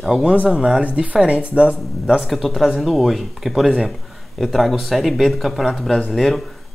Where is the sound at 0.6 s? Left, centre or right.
Centre.